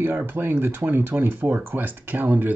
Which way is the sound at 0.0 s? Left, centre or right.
Right.